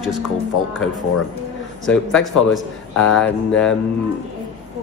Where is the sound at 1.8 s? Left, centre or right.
Centre.